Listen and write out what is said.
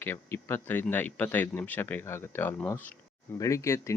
20ರಿಂದ 25 ನಿಮಿಷ ಬೇಕಾಗುತ್ತೆ ಆಲ್ಮೋಸ್ಟ್. ಬೆಳಿಗ್ಗೆ ತಿಂಡಿ.